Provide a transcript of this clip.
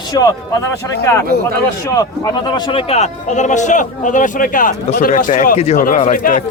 দর্শক, একটা 1 কেজি হবে আর একটা 1।